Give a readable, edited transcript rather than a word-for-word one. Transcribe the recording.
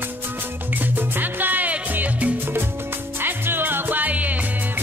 (no speech)